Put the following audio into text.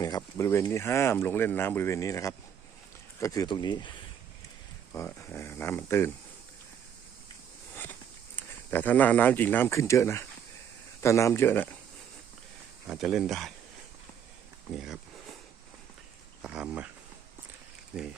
นี่ครับบริเวณนี้ห้ามลงเล่นน้ำบริเวณนี้นะครับ ก็คือตรงนี้ เพราะน้ำมันตื้น แต่ถ้าหน้าน้ำจริงน้ำขึ้นเยอะนะ ถ้าน้ำเยอะนะ อาจจะเล่นได้ นี่ครับ ตามมา นี่